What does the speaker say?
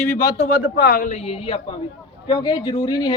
وی ودھ توں ودھ بھاگ لئیے جی آپاں وی، کیونکہ ایہہ ضروری نہیں۔